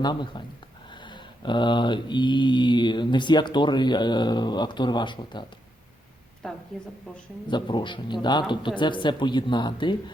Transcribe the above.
Механіка. І не всі актори вашого театру. Так, є запрошені. Запрошені, да? Тобто це все поєднати.